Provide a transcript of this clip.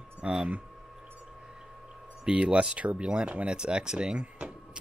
be less turbulent when it's exiting.